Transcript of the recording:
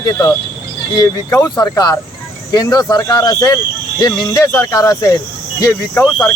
येतं की हे विकाऊ सरकार, केंद्र सरकार असेल, हे मिंदे सरकार असेल, हे विकाऊ सरकार.